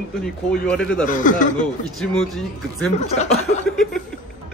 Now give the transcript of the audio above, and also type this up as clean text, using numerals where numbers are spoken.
当にこう言われるだろうなの一文字一句全部来た。